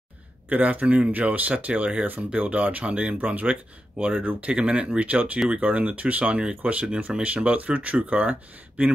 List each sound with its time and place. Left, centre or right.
0.5 s speech: right
1.5 s speech: right
2.3 s speech: right
4.2 s speech: right
4.5 s speech: right